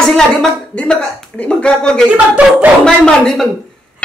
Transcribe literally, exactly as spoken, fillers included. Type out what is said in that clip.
Sila di mag di mag di magkakuan kay Di magtupo. May man di man.